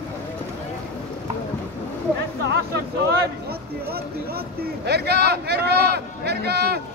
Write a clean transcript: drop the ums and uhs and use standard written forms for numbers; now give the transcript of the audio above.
لسه 10 ثواني. غطي غطي غطي. ارجع ارجع ارجع.